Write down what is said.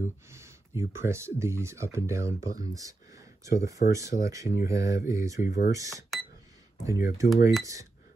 You press these up and down buttons. So the first selection you have is reverse, and you have dual rates.